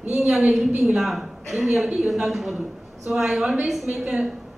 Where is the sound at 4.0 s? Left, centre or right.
Centre.